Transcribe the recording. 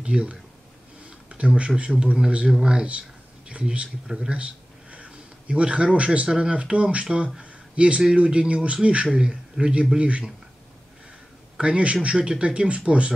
Делаем. Потому что все бурно развивается, технический прогресс. И вот хорошая сторона в том, что если люди не услышали, люди ближнего, в конечном счете таким способом.